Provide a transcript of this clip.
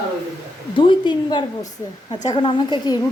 2-3 বার পড়ছে। আচ্ছা, এখন আমাকে কি?